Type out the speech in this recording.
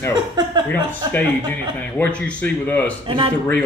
No, we don't stage anything. What you see with us is the real.